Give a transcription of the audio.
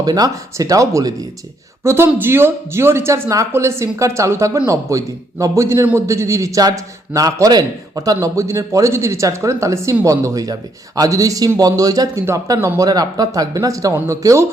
হবে না, সেটাও বলে দিয়েছে। প্রথম জিও রিচার্জ না করলে সিম কার্ড চালু থাকবে 90 দিন। 90 দিনের মধ্যে যদি রিচার্জ না করেন, অর্থাৎ 90 দিনের পরে যদি রিচার্জ করেন, তাহলে সিম বন্ধ হয়ে যাবে। আর যদি সিম বন্ধ হয়ে যায়, কিন্তু আপনার নম্বরের আপনার থাকবে না, সেটা অন্য কেউ।